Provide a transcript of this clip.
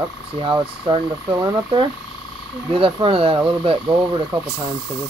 See how it's starting to fill in up there? Yeah. Do the front of that a little bit. Go over it a couple times because